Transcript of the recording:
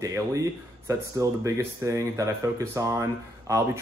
Daily. So that's still the biggest thing that I focus on. I'll be